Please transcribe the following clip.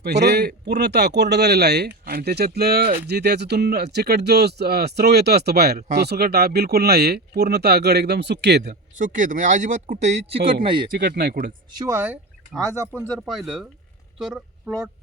पण हे पूर्णतः कोरडं झालेलं आहे आणि त्याच्यातलं जे त्याच्यातून चिकट जो स्रव येतो असतो बाहेर, तो सकट बिलकुल नाही आहे. पूर्णतः गड एकदम सुके येतं. सुके आहेत, म्हणजे अजिबात कुठेही चिकट नाहीये. चिकट नाही कुठंच. शिवाय आज आपण जर पाहिलं तर प्लॉट.